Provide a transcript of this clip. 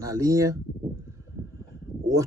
Na linha. O